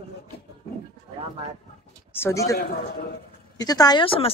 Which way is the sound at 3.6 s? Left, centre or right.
Centre.